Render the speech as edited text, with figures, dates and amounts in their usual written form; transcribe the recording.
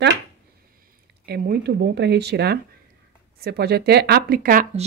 É muito bom para retirar. Você pode até aplicar